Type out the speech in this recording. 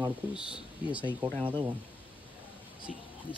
Arcus. Yes, I got another one. See this.